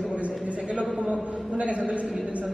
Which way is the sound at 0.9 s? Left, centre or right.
Right.